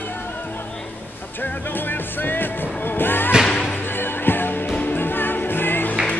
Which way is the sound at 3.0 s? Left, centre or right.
Left.